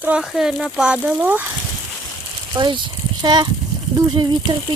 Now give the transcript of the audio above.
Трохи нападало. Ось ще дуже вітер.